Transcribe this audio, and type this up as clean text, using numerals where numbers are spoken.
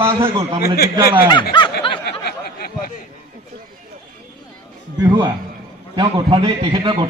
পাছ হৈ গ'ল, তাৰমানে দিগদাৰ নাই। বিহুৱা তেওঁ কথা দেই, তেখেতৰ।